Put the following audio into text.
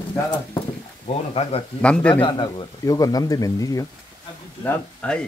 자가 뭐는 가져갔지. 남대면 한다고. 여기가 남대면 일이요? 아니.